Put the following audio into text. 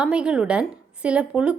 ஆமைகளுடன் சில புழு.